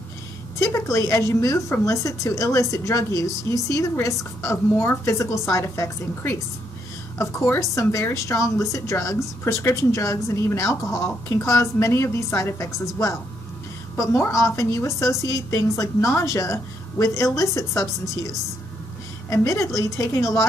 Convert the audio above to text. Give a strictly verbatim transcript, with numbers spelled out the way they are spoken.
Typically, as you move from licit to illicit drug use, you see the risk of more physical side effects increase. Of course, some very strong licit drugs, prescription drugs, and even alcohol can cause many of these side effects as well. But more often you associate things like nausea with illicit substance use. Admittedly, taking a lot